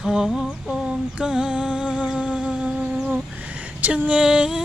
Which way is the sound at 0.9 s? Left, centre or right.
Centre.